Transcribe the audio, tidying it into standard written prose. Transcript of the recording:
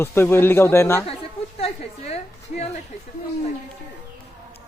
সুস্থ হইব এর লিগাও দেয় না। খাইছে, কুত্তায় খাইছে, শিয়ালে খাইছে, কুত্তায় খাইছে।